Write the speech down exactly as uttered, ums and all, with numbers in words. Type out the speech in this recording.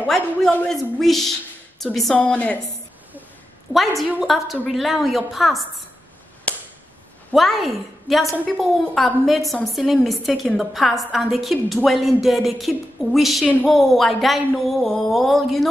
Why do we always wish to be someone else? Why do you have to rely on your past? Why? There are some people who have made some silly mistake in the past and they keep dwelling there. They keep wishing, oh, I die no, or you know.